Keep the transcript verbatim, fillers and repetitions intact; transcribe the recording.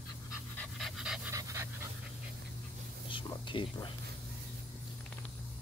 That's my keeper.